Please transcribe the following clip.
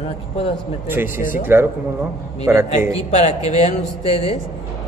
Aquí puedo meter Sí, claro, cómo no. Miren, aquí para que vean ustedes.